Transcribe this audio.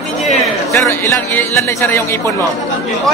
Sir, ilan na sir yung ipon mo?